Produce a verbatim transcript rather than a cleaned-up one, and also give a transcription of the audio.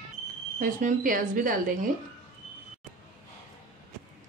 और इसमें हम प्याज भी डाल देंगे।